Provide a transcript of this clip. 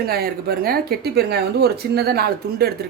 பெருங்காயம் இருக்குது பாருங்கள். கெட்டி பெருங்காயம் வந்து ஒரு சின்னதாக 4 துண்டு எடுத்துருக்கேன்.